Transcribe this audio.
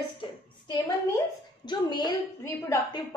Stamen means जो male reproductive.